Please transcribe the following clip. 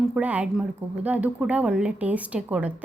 ಕೂಡ ಆ್ಯಡ್ ಮಾಡ್ಕೋಬೋದು, ಅದು ಕೂಡ ಒಳ್ಳೆ ಟೇಸ್ಟೇ ಕೊಡುತ್ತೆ.